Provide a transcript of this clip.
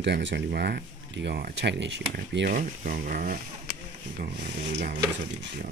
တက်မယ်ဆိုရင်ဒီမှာဒီကောင်အချိုက်လေးရှိပါတယ်။ပြီးတော့ဒီကောင်ကဘယ်လိုလာမလဲဆိုတော့ဒီကောင်